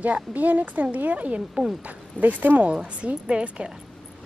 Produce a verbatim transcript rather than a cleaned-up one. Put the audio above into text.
Ya bien extendida y en punta, de este modo, así debes quedar.